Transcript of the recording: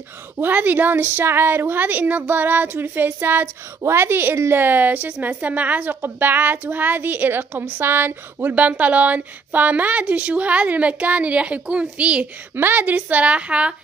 وهذه لون الشعر، وهذه النظارات والفيسات، وهذه شو اسمه السماعات والقبعات، وهذه القمصان والبنطلون. فما أدري شو هذا المكان اللي راح يكون فيه، ما أدري الصراحة.